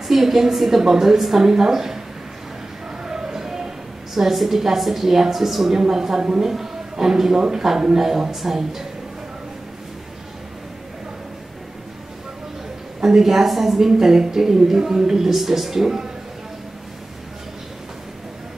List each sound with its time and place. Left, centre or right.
0.1 s a woman's voice: centre
1.4 s a woman's voice: centre
3.0 s a sound: right
4.1 s a woman's voice: centre
6.4 s a sound: centre
7.1 s a woman's voice: centre
13.0 s a woman's voice: centre
15.3 s a woman's voice: centre